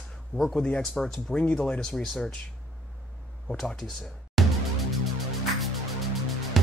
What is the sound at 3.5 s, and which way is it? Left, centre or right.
Speech, centre.